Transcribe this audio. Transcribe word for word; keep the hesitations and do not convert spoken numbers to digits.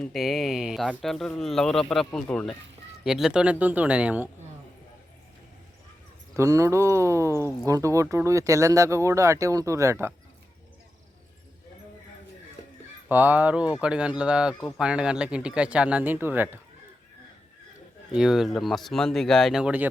అంటే ట్రాక్టర్లు లవ్ రప్ప రప్ప ఉంటుండే, ఎడ్లతోనే దున్నుతుండేనేమో. దున్నుడు, గుంటు కొట్టుడు, తెల్లని దాకా కూడా అటే ఉంటుర్రట. వారు ఒకటి గంటల దాకా, పన్నెండు గంటలకి ఇంటికి వచ్చి అన్నం తింటుర్రట. ఈ మస్తు మంది ఆయన కూడా.